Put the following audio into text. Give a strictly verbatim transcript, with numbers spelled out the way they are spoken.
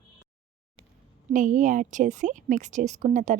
నెయ్యి యాడ్ చేసి మిక్స్ చేసుకున్న తర్వాత.